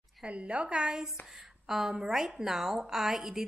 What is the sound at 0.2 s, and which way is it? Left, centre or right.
A woman's voice, right.